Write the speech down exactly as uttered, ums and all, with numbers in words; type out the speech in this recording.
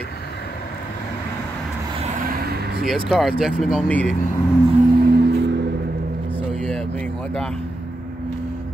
See, this car is definitely gonna need it. So yeah, man, what the.